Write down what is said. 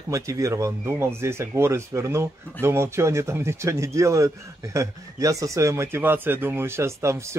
Мотивирован, думал, здесь я горы сверну, думал, что они там ничего не делают. Я со своей мотивацией думаю, сейчас там все.